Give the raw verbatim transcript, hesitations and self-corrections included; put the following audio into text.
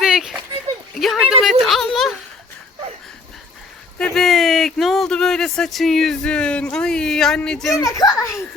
Bebek, yardım et Allah. Bebek, ne oldu böyle saçın yüzün? Ay anneciğim.